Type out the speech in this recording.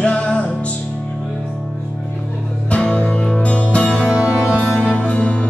Świat.